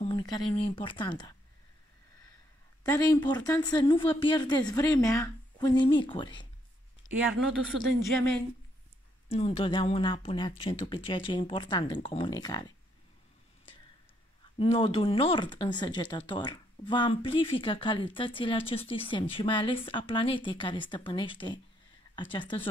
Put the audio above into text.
Comunicare nu e importantă. Dar e important să nu vă pierdeți vremea cu nimicuri. Iar nodul sud în Gemeni nu întotdeauna pune accentul pe ceea ce e important în comunicare. Nodul nord în Săgetător vă amplifică calitățile acestui semn și mai ales a planetei care stăpânește această zonă.